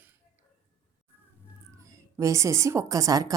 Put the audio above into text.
వేసేసి ఒక్కసారి.